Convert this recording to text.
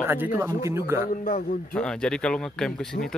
Aja itu nggak mungkin juga. Jadi kalau ngecamp ke sini tuh.